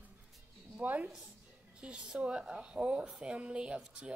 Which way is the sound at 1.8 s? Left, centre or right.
Centre.